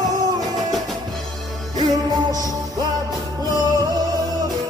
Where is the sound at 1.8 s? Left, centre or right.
Right.